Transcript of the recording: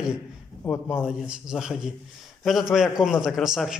Вот молодец, заходи. Это твоя комната, красавчик.